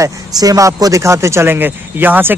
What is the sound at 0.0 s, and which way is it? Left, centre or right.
Speech, right.